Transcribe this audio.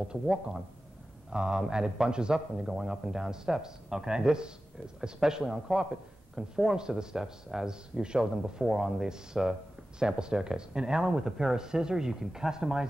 To walk on. And it bunches up when you're going up and down steps. Okay. This, especially on carpet, conforms to the steps as you showed them before on this sample staircase. And Alan, with a pair of scissors, you can customize